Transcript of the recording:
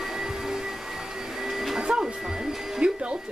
I thought it was fine. You built it.